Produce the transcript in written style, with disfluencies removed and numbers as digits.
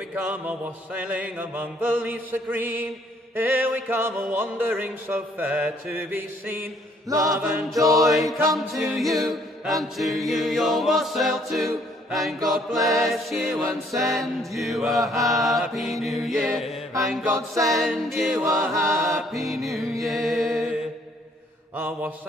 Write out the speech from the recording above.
We come a wassailing among the leaves so green. Here we come a wandering so fair to be seen. Love and joy come to you, and to you your wassail too. And God bless you and send you a happy new year. And God send you a happy new year. Our wassail.